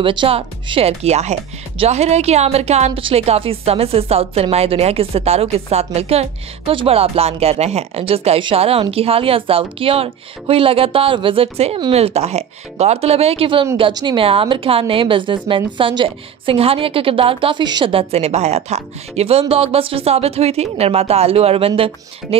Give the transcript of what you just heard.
विचार शेयर किया है। जाहिर है कि आमिर खान पिछले काफी समय से साउथ सिनेमाई दुनिया के सितारों के साथ मिलकर कुछ बड़ा प्लान कर रहे हैं, जिसका इशारा उनकी हालिया साउथ की ओर हुई लगातार विजिट से मिलता है। गौरतलब है कि फिल्म गजनी में आमिर खान ने बिजनेसमैन संजय सिंघानिया का किरदार काफी शिद्दत से निभाया था। ये फिल्म ब्लॉकबस्टर साबित हुई थी। निर्माता अल्लू अरविंद ने।